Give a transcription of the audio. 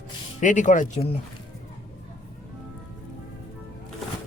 Ready করার জন্য।